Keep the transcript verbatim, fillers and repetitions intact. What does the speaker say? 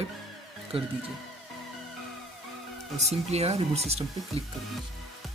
कर दीजिए और सिंपली यहाँ रिबूट सिस्टम पे क्लिक कर दीजिए।